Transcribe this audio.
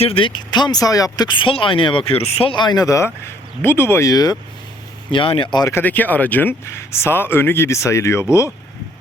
Bitirdik. Tam sağ yaptık. Sol aynaya bakıyoruz. Sol aynada bu dubayı, yani arkadaki aracın sağ önü gibi sayılıyor bu.